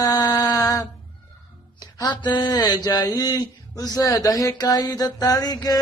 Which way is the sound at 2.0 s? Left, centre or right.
Left.